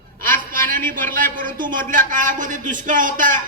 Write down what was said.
आज पाण्याने भरलाय, परंतु मधल्या काळामध्ये दुष्काळ होता.